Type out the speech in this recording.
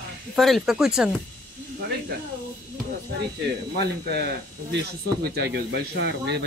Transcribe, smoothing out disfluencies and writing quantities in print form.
Форель в какую цену? Форелька, смотрите, маленькая рублей 600 вытягивает, большая рублей.